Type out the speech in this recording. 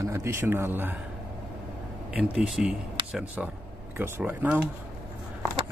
An additional NTC sensor, because right now.